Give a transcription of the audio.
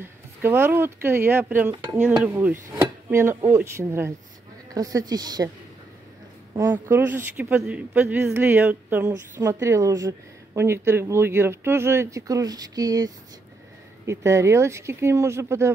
Сковородка, я прям не налюбуюсь. Мне она очень нравится. Красотища. О, кружечки подвезли. Я вот там уже смотрела уже. У некоторых блогеров тоже эти кружечки есть. И тарелочки к ним можно подавать.